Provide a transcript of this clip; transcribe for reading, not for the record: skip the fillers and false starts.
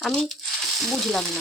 আমি বুঝলাম না।